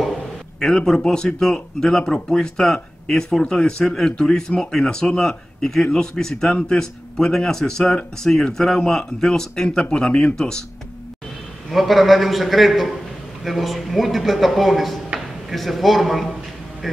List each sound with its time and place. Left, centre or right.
0.6 s a man's voice: centre
11.7 s a man's voice: centre